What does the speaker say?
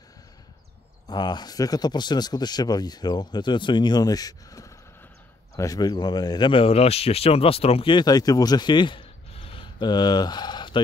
A člověka to prostě neskutečně baví, jo. Je to něco jiného, než být unavený. Jdeme do další, ještě mám dva stromky, tady ty ořechy. Tady.